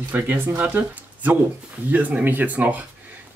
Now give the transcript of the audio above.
Ich vergessen hatte. So, hier ist nämlich jetzt noch